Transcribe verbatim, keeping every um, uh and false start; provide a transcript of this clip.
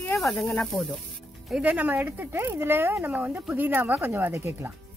வதங்கினா போதும். இதை நம்ம எடுத்துட்டு இதில் நம்ம வந்து புதினாவை கொஞ்சம் வதக்கிக்கலாம்.